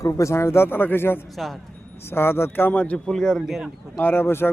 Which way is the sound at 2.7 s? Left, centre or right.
Centre.